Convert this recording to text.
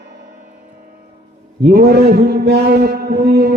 ಇವರ ಹಿಮ್ಮ್ಯಾಳಕ್ಕೂ.